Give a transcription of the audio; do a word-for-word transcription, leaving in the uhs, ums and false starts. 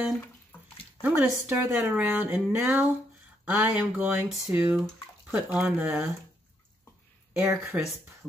I'm gonna stir that around, and now I am going to put on the Air Crisp.